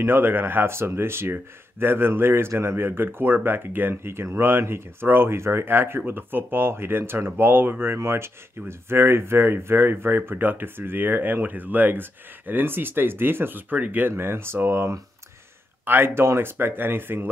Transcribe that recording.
You know they're going to have some this year. Devin Leary is going to be a good quarterback again. He can run. He can throw. He's very accurate with the football. He didn't turn the ball over very much. He was very, very, very, very productive through the air and with his legs. And NC State's defense was pretty good, man. So I don't expect anything